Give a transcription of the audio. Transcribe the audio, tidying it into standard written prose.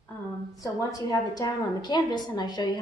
So once you have it down on the canvas and I show you